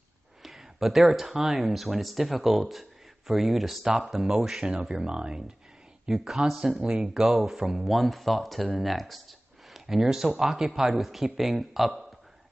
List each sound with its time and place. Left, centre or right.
0.4 s speech: centre
6.0 s speech: centre
7.2 s speech: centre